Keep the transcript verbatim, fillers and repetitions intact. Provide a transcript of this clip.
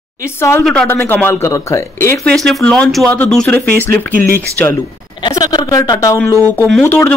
इस साल तो टाटा ने कमाल कर रखा है, एक फेसलिफ्ट लॉन्च हुआ तो दूसरे फेसलिफ्ट की लीक्स चालू। ऐसा कर कर टाटा उन लोगों को मुंह तोड़।